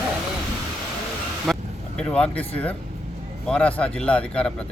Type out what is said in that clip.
పేరు వాగ్డి శ్రీధర్, భారాస జిల్లా అధికార ప్రతినిధి.